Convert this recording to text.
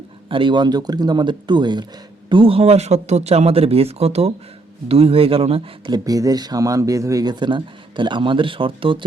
আর এই ওয়ান যোগ করে কিন্তু আমাদের টু হয়ে গেল। টু হওয়ার সত্ত্বেও হচ্ছে আমাদের বেজ কত? দুই হয়ে গেল না? তাহলে বেজের সমান বেজ হয়ে গেছে না? তাহলে আমাদের শর্ত হচ্ছে।